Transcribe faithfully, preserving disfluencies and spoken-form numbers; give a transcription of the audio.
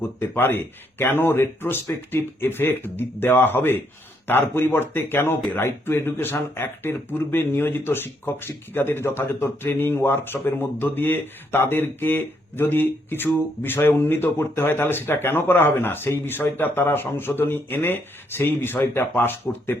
করতে পারে। কেন রেট্রোস্পেকটিভ এফেক্ট দেওয়া হবে? তার পরিবর্তে কেন right two education অ্যাক্টের পূর্বে নিয়োজিত শিক্ষক শিক্ষিকাদের যথাযথ ট্রেনিং ওয়ার্কশপের মধ্য দিয়ে তাদেরকে যদি কিছু বিষয়ে উন্নীত করতে হয়, তাহলে সেটা কেন করা হবে না? সেই বিষয়টা তারা সংশোধনী এনে সেই বিষয়টা পাশ করতে।